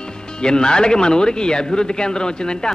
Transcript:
ఇన్నాళ్ళకి మన ఊరికి ఈ అభివృద్ధి కేంద్రం వచ్చిందంటే.